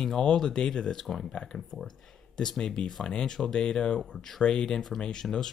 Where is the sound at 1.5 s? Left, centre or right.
Centre.